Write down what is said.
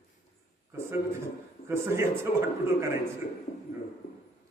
कसं कसं याचं वाटोळं करायचं?